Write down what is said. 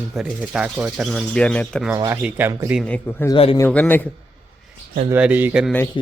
ભરે છે ટાંકો. અત્યારમાં બેન અત્યારમાં વાહી કામ કરી નાખ્યું, હંજવારીને એવું કરી નાખ્યું, હંજવારી કરી નાખી.